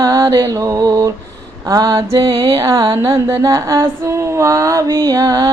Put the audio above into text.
રે લોલ. આજે આનંદના આંસુ આવ્યા.